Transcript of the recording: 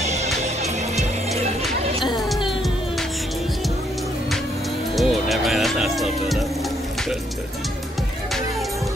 Oh, never mind. That's not a slow build up.